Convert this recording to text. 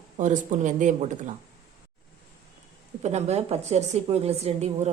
ஒரு ஸ்பூன் வெந்தயம் போட்டுக்கலாம். இப்போ நம்ம பச்சரிசி புழுங்கலரிசி ரெண்டையும் ஊற